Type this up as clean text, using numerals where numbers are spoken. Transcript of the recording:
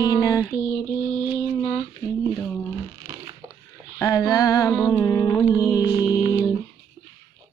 Kafirina. Indo. Azabun muhin.